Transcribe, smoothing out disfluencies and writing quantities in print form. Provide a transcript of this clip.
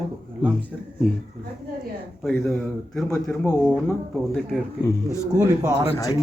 எல்லாம் சரி. இப்போ இது திரும்ப திரும்ப ஒவ்வொன்றும் இப்போ வந்துகிட்டே இருக்குது. ஸ்கூல் இப்போ ஆரம்பிச்சு.